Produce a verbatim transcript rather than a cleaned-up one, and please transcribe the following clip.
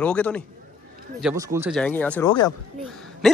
रोगे तो नहीं जब वो स्कूल से जाएंगे यहाँ से? रोगे आप? नहीं। नहीं।